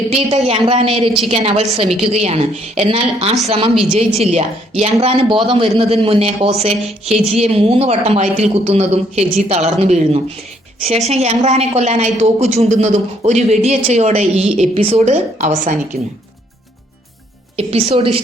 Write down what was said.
കെട്ടിയിട്ട യാങ്റാനെ രക്ഷിക്കാൻ അവൾ ശ്രമിക്കുകയാണ്. എന്നാൽ ആ ശ്രമം വിജയിച്ചില്ല. യാങ്റാന് ബോധം വരുന്നതിന് മുന്നേ ഹോസെ ഹെജിയെ 3 വട്ടം വയറ്റിൽ കുത്തുന്നതും ഹെജി തളർന്നു വീഴുന്നു. ശേഷം യാങ്റാനെ കൊല്ലാനായി തോക്കു ചൂണ്ടുന്നതും ഒരു വെടിയച്ചയോടെ ഈ എപ്പിസോഡ് അവസാനിക്കുന്നു. എപ്പിസോഡ്.